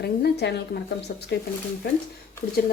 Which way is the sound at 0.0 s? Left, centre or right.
Left.